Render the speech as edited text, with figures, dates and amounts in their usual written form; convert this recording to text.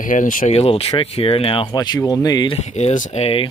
Ahead and show you a little trick here. Now, what you will need is a